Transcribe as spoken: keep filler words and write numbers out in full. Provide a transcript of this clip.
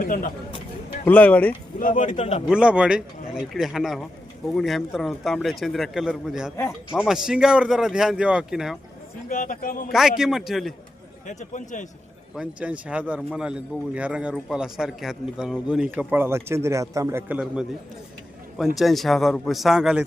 गुलाबवाडी. गुलाबवाडी. गुलाबवाडी. याला इकडे हाना हो. बघून घ्या मित्रांनो, तांबड्या चंद्र्या कलर मध्ये हात. मामा, शिंगावर जरा ध्यान द्यावा की नाही हो. काय किंमत ठेवली? ह्याचे पंच्याऐंशी. पंच्याऐंशी हजार म्हणाले. बघून घ्या, रंगा रूपाला सारखे हात मित्रांनो. दोन्ही कपाळाला चंद्रे हात, तांबड्या कलर मध्ये. पंच्याऐंशी हजार रुपये सांगाले.